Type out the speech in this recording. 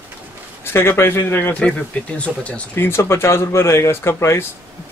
इसका क्या price range रहेगा? 350, 350। 350 रुपये रहेगा इसका प्राइस।